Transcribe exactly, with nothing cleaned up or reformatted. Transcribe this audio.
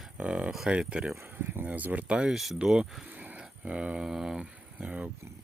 е, хейтерів. Звертаюсь до е, е,